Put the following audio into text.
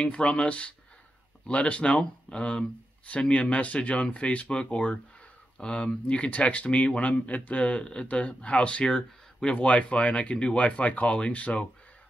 From us, let us know. Send me a message on Facebook, or you can text me when I'm at the house here. We have Wi-Fi and I can do Wi-Fi calling. So.